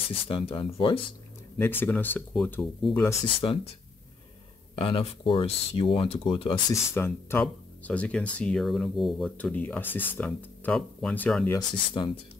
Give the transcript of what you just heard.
Assistant and voice. Next, you're going to go to Google Assistant, and of course you want to go to Assistant tab. So as you can see here, we're going to go over to the Assistant tab. Once you're on the Assistant